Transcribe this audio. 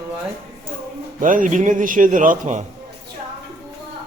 Bence bilmediğin şeyleri atma.